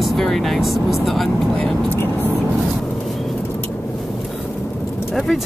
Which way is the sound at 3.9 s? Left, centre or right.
Centre.